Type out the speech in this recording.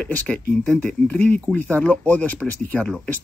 Es que intente ridiculizarlo o desprestigiarlo.